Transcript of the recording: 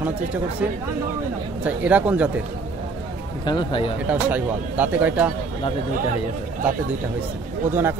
চেষ্টা করছি। আচ্ছা, এরা কোন জাতের? এটাও শাহিওয়াল। দাঁতে কয়টা? দাঁতে দুইটা হয়েছে। দাঁতে দুইটা হয়েছে। ওজন এখন?